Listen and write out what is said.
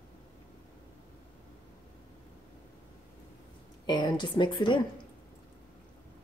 And just mix it in.